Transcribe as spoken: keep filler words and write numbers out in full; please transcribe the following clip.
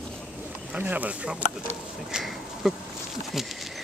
I'm having a trouble today, I think.